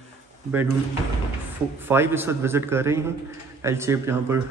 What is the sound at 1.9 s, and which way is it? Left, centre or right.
A man's voice, centre.